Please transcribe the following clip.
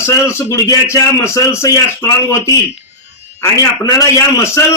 Muscles, गुडघ्याच्या muscles या strong होतील आणि आपणाला या मसल.